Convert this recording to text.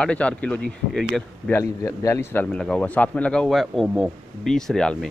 4.5 kilo जी aerial 42 riyal में लगा हुआ है। साथ में लगा हुआ है ओमो 20 रियाल में।